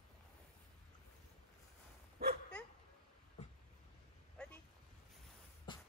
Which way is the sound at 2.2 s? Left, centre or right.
Right.